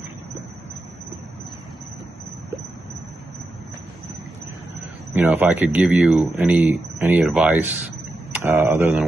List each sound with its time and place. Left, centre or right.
5.1 s speech: centre